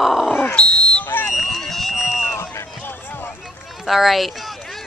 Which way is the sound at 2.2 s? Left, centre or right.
Left.